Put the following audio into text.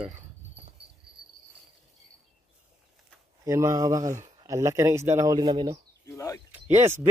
Yan mga kabakal. Ang laki ng isda na huli namin, no? You like? Yes.